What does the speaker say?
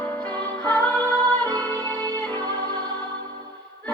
통하리라.